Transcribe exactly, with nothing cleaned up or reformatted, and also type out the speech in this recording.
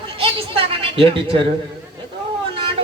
ఏంటి ఇస్తారని. ఏంటి ఇచ్చారు? ఏదో నాడు.